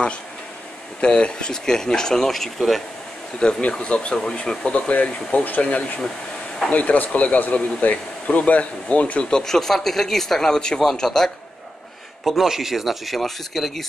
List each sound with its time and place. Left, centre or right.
1.0 s speech: left; by 2.8 s centre
3.4 s speech: centre
9.3 s speech: centre
10.8 s speech: centre
12.3 s speech: centre